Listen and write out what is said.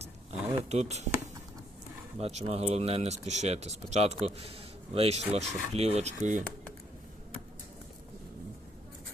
Але тут, бачимо, головне не спішити. Спочатку вийшло, що плівочкою.